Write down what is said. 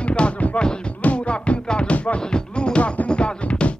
2,000 flushes blue, drop 2,000 flushes blue, drop 2,000.